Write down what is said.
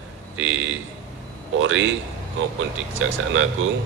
Di Polri maupun di Kejaksaan Agung.